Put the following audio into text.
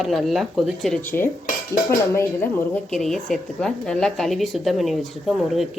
நல்லா கொதிச்சிருச்சு. இப்போ நம்ம இதில் முருங்கைக்கீரையை சேர்த்துக்கலாம். நல்லா கழுவி சுத்தம் பண்ணி வச்சுருக்க முருங்கைக்கீரை.